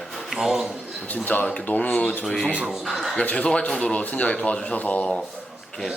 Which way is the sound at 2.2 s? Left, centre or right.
Centre.